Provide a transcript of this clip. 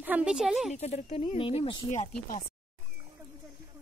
हम भी चले। मछली का डर तो नहीं है? नहीं, मछली आती है पास।